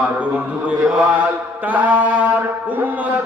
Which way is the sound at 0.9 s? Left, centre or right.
Centre.